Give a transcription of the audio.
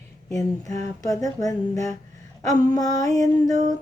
ಎಂಥ ಪದಬಂಧ ಅಮ್ಮ ಎಂದು.